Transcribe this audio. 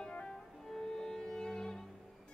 (no speech)